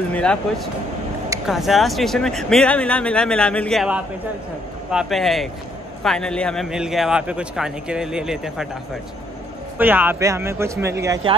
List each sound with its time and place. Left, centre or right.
0.1 s a man's voice: centre
9.8 s speech: centre